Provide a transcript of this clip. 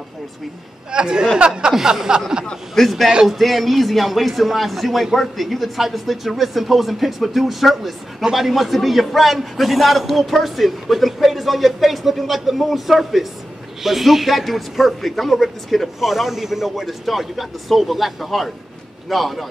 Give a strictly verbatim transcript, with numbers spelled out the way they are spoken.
Play in Sweden. This battle's damn easy. I'm wasting lines 'cause you ain't worth it. You the type to slit your wrists and posing pics with dudes shirtless. Nobody wants to be your friend 'cause you're not a cool person with them craters on your face looking like the moon surface. But Zook, that dude's perfect. I'm gonna rip this kid apart. I don't even know where to start. You got the soul but lack the heart. No, no.